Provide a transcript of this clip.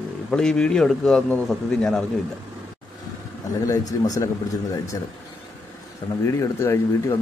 ഇപ്പോൾ ഈ വീഡിയോ എടുക്കുക എന്നത് സത്യത്തിൽ ഞാൻ അറിഞ്ഞില്ല. അല്ലെങ്കിൽ ഇച്ചിരി മസിലൊക്കെ പിടിച്ചിരുന്ന് കഴിച്ചാലും. കാരണം വീഡിയോ എടുത്ത് കഴിഞ്ഞ് വീട്ടിൽ വന്ന്.